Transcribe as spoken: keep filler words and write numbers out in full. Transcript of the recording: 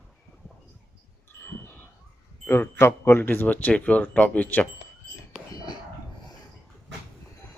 Pure top क्वालिटीचे बच्चे, pure top H F.